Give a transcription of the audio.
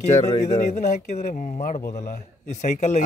ಇದನ್ನ ಹಾಕಿದ್ರೆ ಮಾಡ್ಬೋದಲ್ಲ ಈ ಸೈಕಲ್.